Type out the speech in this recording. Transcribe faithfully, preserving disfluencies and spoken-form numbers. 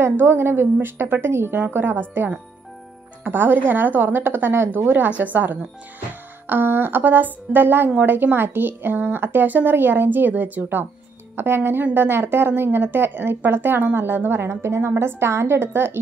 എന്തോ ഇങ്ങനെ വിമ്മിഷ്ടപ്പെട്ട് ജീവിക്കണ അവസ്ഥയാണ്. അപ്പോൾ ആ ഒരു ജനാല തുറന്നിട്ടപ്പോൾ തന്നെ എന്തോ ഒരു ആശ്വാസമായിരുന്നു. അപ്പോൾ അതാ ഇതെല്ലാം ഇങ്ങോട്ടേക്ക് മാറ്റി അത്യാവശ്യം ഒന്ന് റീഅറേഞ്ച് ചെയ്ത് വെച്ചു കേട്ടോ. അപ്പോൾ എങ്ങനെയുണ്ട്? നേരത്തെ ആയിരുന്നു ഇങ്ങനത്തെ ഇപ്പോഴത്തെ ആണോ നല്ലതെന്ന് പറയണം. പിന്നെ നമ്മുടെ സ്റ്റാൻഡ് എടുത്ത്.